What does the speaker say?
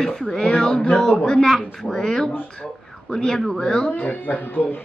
This world or the next world or the other world.